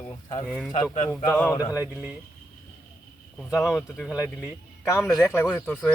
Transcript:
হেন তো খুব জ্বালার মধ্যে ফেলাই দিলি, খুব জ্বালার মধ্যে তুই ফেলাই দিলি। কামটা দেখ লাগো তোর।